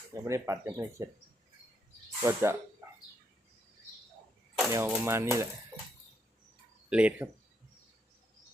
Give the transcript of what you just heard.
ยังไม่ได้ปัดยังไม่ได้เช็ด ก็จะ แนวประมาณนี้แหละ เลดครับ